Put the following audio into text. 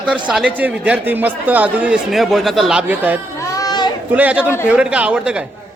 तर शाळेचे विद्यार्थी मस्त आधी स्नेहभोजनाचा लाभ घेत आहेत. तुला याच्यातून फेवरेट काय आवडतं काय?